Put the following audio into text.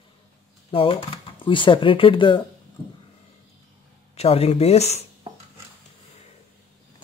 Now we separated the charging base.